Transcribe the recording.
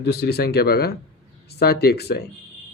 दुसरी संख्या बघा, 7x आहे.